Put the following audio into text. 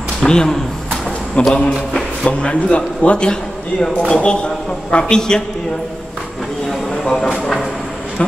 Ini yang ngebangun bangunan juga kuat ya. Iya, kokoh, rapih ya. Iya. Ini yang kontraktor.